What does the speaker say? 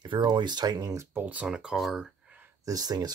If you're always tightening bolts on a car, this thing is